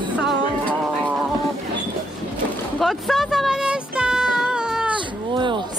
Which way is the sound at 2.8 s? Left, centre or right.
Centre.